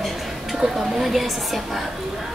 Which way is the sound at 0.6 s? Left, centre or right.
Centre.